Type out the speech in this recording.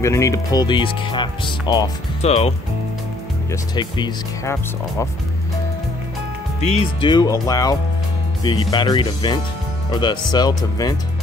I'm gonna need to pull these caps off. So, just take these caps off. These do allow the battery to vent, or the cell to vent.